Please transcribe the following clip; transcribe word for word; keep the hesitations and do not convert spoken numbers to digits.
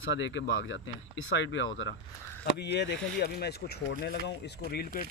दे के भाग जाते हैं। इस साइड भी आओ ज़रा। अभी ये देखें जी, अभी मैं इसको छोड़ने लगा हूँ, इसको रील पे।